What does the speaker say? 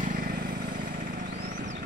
(no speech)